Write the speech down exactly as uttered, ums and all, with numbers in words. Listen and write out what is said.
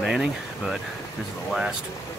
Manning, but this is the last.